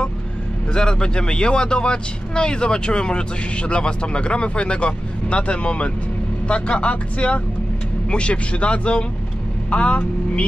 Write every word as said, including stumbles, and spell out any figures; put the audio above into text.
Zaraz będziemy je ładować, no i zobaczymy, może coś jeszcze dla was tam nagramy fajnego. Na ten moment taka akcja, mu się przydadzą, a mi